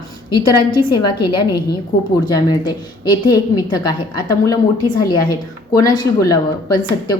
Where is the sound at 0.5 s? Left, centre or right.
Centre.